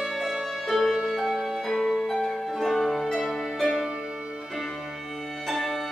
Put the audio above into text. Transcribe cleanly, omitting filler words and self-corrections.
(no speech)